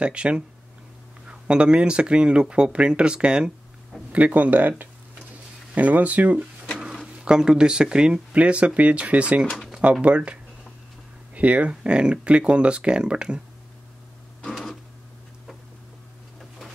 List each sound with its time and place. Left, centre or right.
0.0 s speech: right
7.2 s speech: centre
9.7 s a sound: right
10.0 s speech: right
14.4 s printer: centre